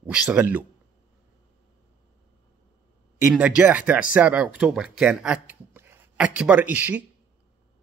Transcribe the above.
واستغلوه. النجاح تاع 7 أكتوبر كان أكبر إشي.